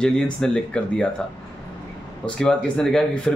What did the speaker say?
ने लिख कर दिया था। उसके बाद किसने लिखा है कि फिर।